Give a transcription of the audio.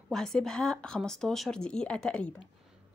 وهسيبها 15 دقيقة تقريبا.